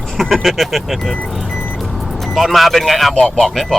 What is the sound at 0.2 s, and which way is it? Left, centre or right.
Speech, centre.